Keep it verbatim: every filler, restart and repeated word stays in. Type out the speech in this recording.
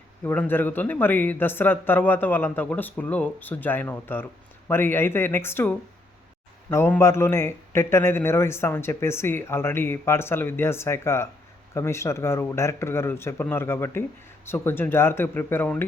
ఇవ్వడం జరుగుతుంది. మరి దసరా తర్వాత వాళ్ళంతా కూడా స్కూల్లో సో జాయిన్ అవుతారు. మరి అయితే నెక్స్ట్ నవంబర్లోనే టెట్ అనేది నిర్వహిస్తామని చెప్పేసి ఆల్రెడీ పాఠశాల విద్యాశాఖ కమిషనర్ గారు, డైరెక్టర్ గారు చెప్పున్నారు. కాబట్టి సో కొంచెం జాగ్రత్తగా ప్రిపేర్ అవ్వండి.